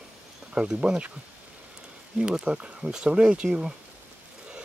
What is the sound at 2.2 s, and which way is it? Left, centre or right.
Speech, centre.